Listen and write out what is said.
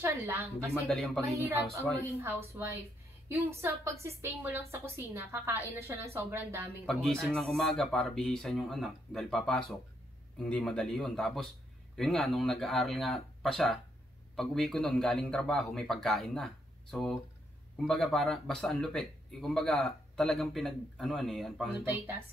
Siya lang. Kasi Hindi madali ang pagiging housewife. mahirap ang maging housewife. Yung sa pagsistay mo lang sa kusina, kakain na siya ng sobrang daming oras. Paggising ng umaga para bihisan yung anak dahil papasok, hindi madali yun. Tapos, yun nga, nung nag-aaral nga pa siya, pag uwi ko nun, galing trabaho, may pagkain na. So, kumbaga para, basta ang lupit. Eh, kumbaga, talagang pinag, ano, ano eh, ano pa Multitask.